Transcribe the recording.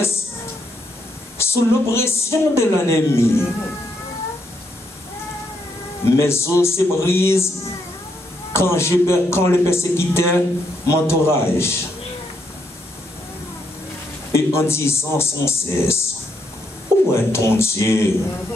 Sous l'oppression de l'ennemi. Mes os se brisent quand le persécuteur m'entourage. Et en disant sans cesse, où est ton Dieu?